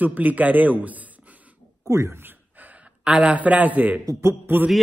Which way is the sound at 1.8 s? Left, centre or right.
Right.